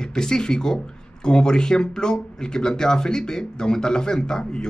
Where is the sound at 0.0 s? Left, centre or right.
Centre.